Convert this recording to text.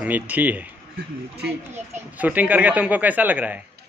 मीठी है। शूटिंग करके तुमको कैसा लग रहा है?